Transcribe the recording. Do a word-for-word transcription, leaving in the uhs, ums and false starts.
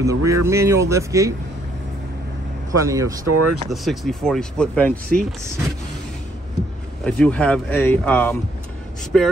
In the rear, manual liftgate, plenty of storage, the sixty forty split bench seats. I do have a um, spare.